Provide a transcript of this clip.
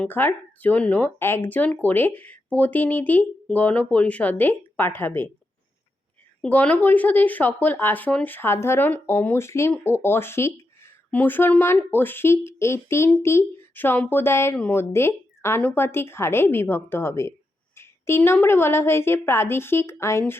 সংখ্যার জন্য একজন করে প্রতিনিধি গণপরিষদে পাঠাবে। গণপরিষদের সকল আসন সাধারণ অমুসলিম ও অশিখ, মুসলমান ও শিখ এই তিনটি সম্প্রদায়ের মধ্যে আনুপাতিক হারে বিভক্ত হবে। 3 নম্বরে বলা হয়েছে প্রাদেশিক আইন।